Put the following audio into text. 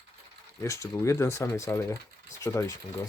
Jeszcze był jeden samiec, ale sprzedaliśmy go.